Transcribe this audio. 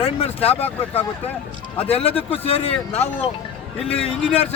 ಮೇಲೆ ಸ್ಲ್ಯಾಬ್ ಹಾಕಬೇಕಾಗುತ್ತೆ. ಅದೆಲ್ಲದಕ್ಕೂ ಸೇರಿ ನಾವು ಇಲ್ಲಿ ಇಂಜಿನಿಯರ್ಸ್.